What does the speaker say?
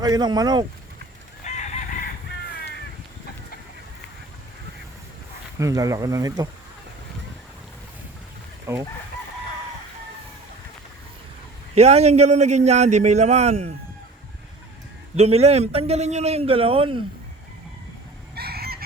Kayo ng manok. Lalaki na nito. Oh. Yan yung galon na ganyan, di may laman. Dumilim, tanggalin nyo na yung galon.